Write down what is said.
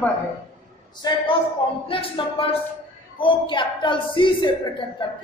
है। Set of complex numbers को capital C से प्रकट करते।